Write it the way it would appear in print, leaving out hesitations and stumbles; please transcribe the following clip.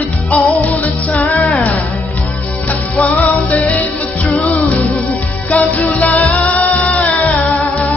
All the time. I found it was true, come to life.